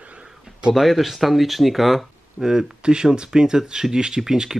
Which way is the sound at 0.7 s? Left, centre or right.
Centre.